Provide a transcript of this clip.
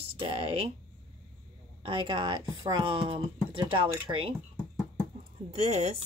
Day, I got from the Dollar Tree this.